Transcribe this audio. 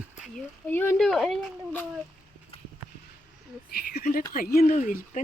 അയ്യോ അയ്യോ, എന്റെ കൈ എന്തോ വലിപ്പം.